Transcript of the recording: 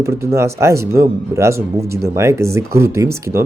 Проти нас, а зі мною разом був Дінамайк з крутим скіном.